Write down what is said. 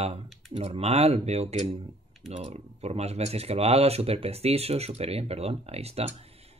Normal, veo que no, por más veces que lo haga, súper preciso, súper bien, perdón, ahí está.